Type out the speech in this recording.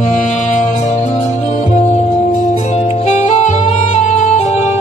(no speech)